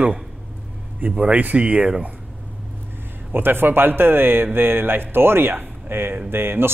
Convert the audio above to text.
Y por ahí siguieron. Usted fue parte de la historia, no.